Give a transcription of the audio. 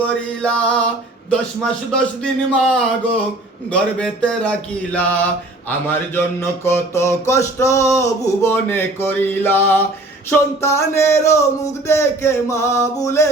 করিলা, 10 মাস 10 দিন মাগো গর্ভেতে রাখিলা, আমার জন্য কত কষ্ট ভুবনে করিলা। সন্তানের মুখ দেখে মা বলে।